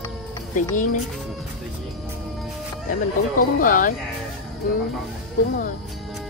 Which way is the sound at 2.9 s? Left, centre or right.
Left.